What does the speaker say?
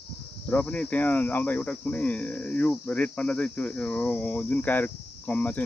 र पनि त्यहाँ आउँदा एउटा कुनै यो रेड पान्डा चाहिँ त्यो जुन कार्यक्रममा चाहिँ।